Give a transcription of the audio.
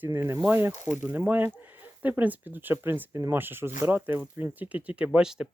Стіни немає, ходу немає. Та й, в принципі, тут ще, в принципі, нема ще що збирати. От він тільки-тільки, бачите,